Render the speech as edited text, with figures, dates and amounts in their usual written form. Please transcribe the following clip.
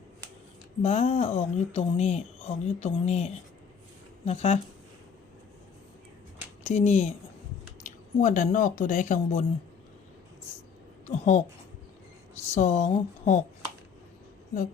บ้าออกอยู่ตรงนี้ ออกอยู่ตรงนี้นะคะ ที่นี่งวดดันออกตัวใดข้างบน 6 2 6 แล้ว